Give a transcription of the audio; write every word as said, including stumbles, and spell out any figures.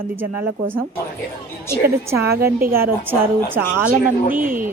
జనాల కోసం. ఇక్కడ చాగంటి గారు వచ్చారు. చాలా మంది.